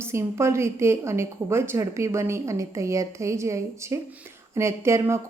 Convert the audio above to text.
Simple રીતે અને ખૂબ જ ઝડપી બની અને તૈયાર થઈ જાય છે. અને અત્યારમાં.